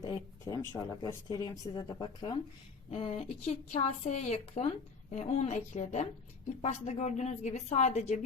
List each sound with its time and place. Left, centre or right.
0.0 s speech: centre